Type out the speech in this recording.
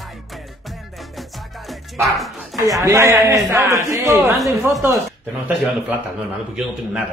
Vamos. Bien, vamos, chicos. Manden fotos. Pero no estás llevando plata, no, hermano, porque yo no tengo nada.